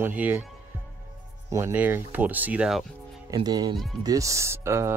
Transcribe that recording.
One here, one there. You pull the seat out, and then this